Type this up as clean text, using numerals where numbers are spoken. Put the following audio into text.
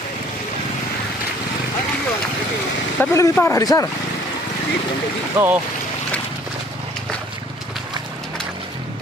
Tapi lebih parah di sana. Oh.